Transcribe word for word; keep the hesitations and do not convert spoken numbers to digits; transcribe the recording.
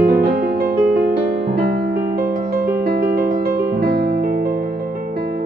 (no speech)